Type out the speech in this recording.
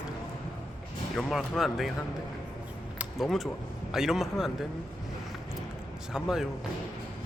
이런 말 하면 안 되긴 한데 너무 좋아. 아, 이런 말 하면 안 되는. 진짜 한마디로.